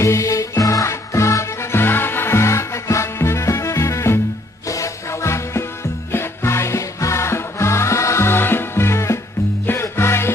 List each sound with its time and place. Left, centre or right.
0.0 s music: left